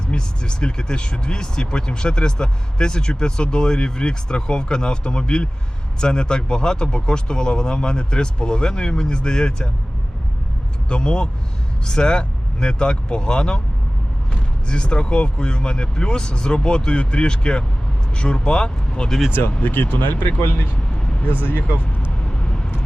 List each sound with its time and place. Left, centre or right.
0.1 s speech: left
10.8 s speech: left
14.7 s speech: left
19.6 s speech: left
20.9 s vehicle: centre
21.2 s speech: left
22.2 s vehicle: centre